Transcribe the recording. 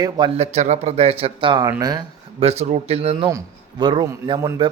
വല്ലച്ചിറ പ്രദേശത്താണ്. ബസ് റൂട്ടിൽ നിന്നും വെറും ഞാൻ മുൻപേ